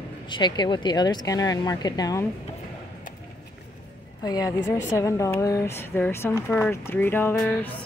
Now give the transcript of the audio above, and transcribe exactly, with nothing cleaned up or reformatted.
Check it with the other scanner and mark it down. But yeah, these are seven dollars. There are some for three dollars.